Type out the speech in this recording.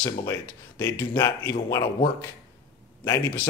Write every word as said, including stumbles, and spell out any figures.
Assimilate. They do not even want to work. ninety percent.